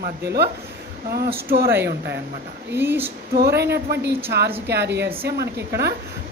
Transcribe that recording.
మధ్యలో స్టోర్ అయి ఉంటాయి అన్నమాట. ఈ స్టోర్ అయినటువంటి ఈ ఛార్జ్ క్యారియర్సే మనకి ఇక్కడ.